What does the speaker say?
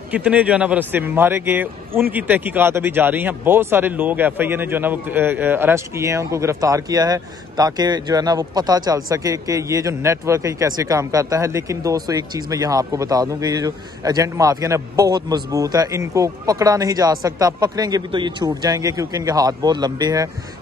कितने जो है ना वो रस्ते में मारे गए, उनकी तहकीकात अभी जारी हैं। बहुत सारे लोग FIA ने जो है ना वो अरेस्ट किए हैं, उनको गिरफ्तार किया है ताकि जो है ना वो पता चल सके कि ये जो नेटवर्क है ये कैसे काम करता है। लेकिन दोस्तों एक चीज़ मैं यहाँ आपको बता दूं कि ये जो एजेंट माफिया ना बहुत मजबूत है, इनको पकड़ा नहीं जा सकता। पकड़ेंगे भी तो ये छूट जाएंगे क्योंकि इनके हाथ बहुत लंबे हैं।